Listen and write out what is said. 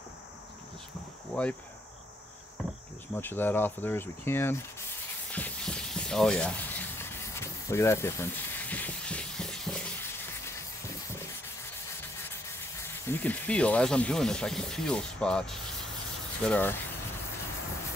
Just a quick wipe. Get as much of that off of there as we can. Oh yeah, look at that difference. And you can feel, as I'm doing this, I can feel spots that are